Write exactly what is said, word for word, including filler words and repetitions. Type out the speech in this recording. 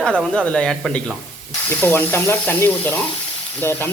அதை வந்து அதில் ஆட் பண்ணிக்கலாம். இப்போ ஒன் டம்ளர் தண்ணி ஊற்றுறோம். இந்த டம்ளர்.